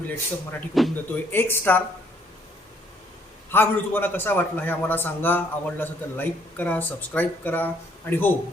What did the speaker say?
लेट्सअप मराठीकडून देतोय 1 स्टार. हा व्हिडिओ तुम्हाला कसा वाटला हे आम्हाला सांगा. आवडला असेल तर लाईक करा, सबस्क्राईब करा आणि हो.